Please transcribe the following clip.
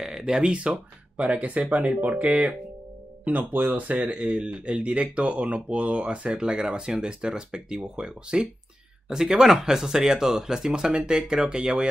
De aviso para que sepan el por qué no puedo hacer el directo o no puedo hacer la grabación de este respectivo juego, ¿sí? Así que bueno, eso sería todo. Lastimosamente creo que ya voy a